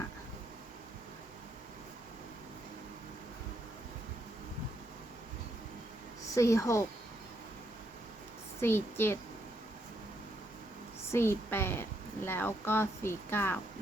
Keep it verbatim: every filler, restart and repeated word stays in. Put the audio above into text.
สี่หก สี่เจ็ด สี่แปด แล้วก็สี่เก้า